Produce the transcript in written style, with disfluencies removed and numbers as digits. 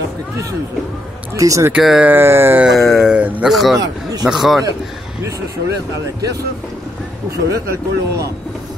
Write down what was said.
דווקא קיסינג'ר. קיסינג'ר, כן, נכון, נכון. מי ששולט על הכסף, הוא שולט על כל העולם.